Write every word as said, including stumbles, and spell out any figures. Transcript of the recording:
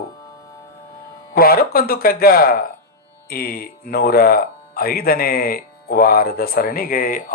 ವಾರಕ್ಕೊಂದು ಕಗ್ಗ ಈ ನೂರ ಐದನೇ ವಾರದ ಸರಣಿಗೆ.